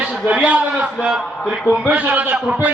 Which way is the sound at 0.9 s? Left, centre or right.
Centre.